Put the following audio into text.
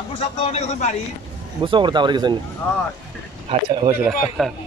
বুঝছো করতে পারে গেছেন। আচ্ছা, অবশ্যই।